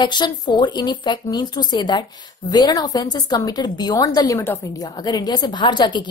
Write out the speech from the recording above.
Section 4 in effect means to say that where an offence is committed beyond the limit of India, अगर India से बाहर जाके।